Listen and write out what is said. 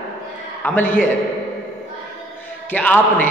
अमल ये है कि आपने।